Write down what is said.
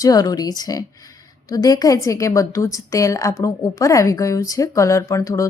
જરૂરી છે. તો દેખાય છે કે બધું જ તેલ આપણું ઉપર આવી ગયું છે, કલર પણ થોડો.